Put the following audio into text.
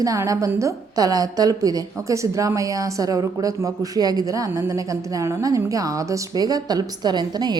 ಹಣ ಬಂದು ತಲುಪಿದೆ. ಓಕೆ, ಸಿದ್ದರಾಮಯ್ಯ ಸರ್ ಅವರು ಕೂಡ ತುಂಬ ಖುಷಿಯಾಗಿದ್ದಾರೆ. 11ನೇ ಕಂತಿನ ಹಣನ ನಿಮಗೆ ಆದಷ್ಟು ಬೇಗ ತಲುಪಿಸ್ತಾರೆ ಅಂತಲೇ.